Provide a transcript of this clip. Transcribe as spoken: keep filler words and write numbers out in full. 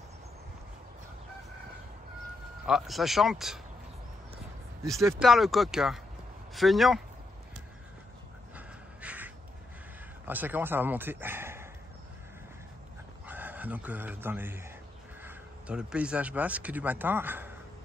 Ah, ça chante. Il se lève tard le coq, hein. Feignant. Ah, ça commence à monter. Donc euh, dans les, dans le paysage basque du matin.